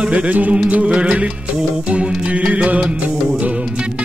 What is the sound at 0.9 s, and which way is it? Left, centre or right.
Music, right.